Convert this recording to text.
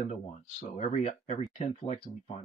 10 to 1. So every 10 flex we find.